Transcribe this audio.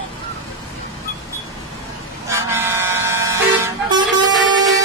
(no speech)